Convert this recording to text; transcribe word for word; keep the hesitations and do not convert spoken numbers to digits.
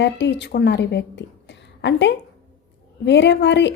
ఇచ్చుకున్నారు ఈ వ్యక్తి. అంటే వేరే వారి.